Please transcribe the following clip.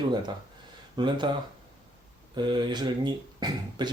Luneta. Luneta, jeżeli nie, będzie